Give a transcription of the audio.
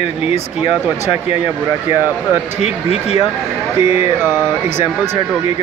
Release किया तो अच्छा किया या बुरा किया, ठीक भी किया कि एग्जाम्पल सेट हो गई कि।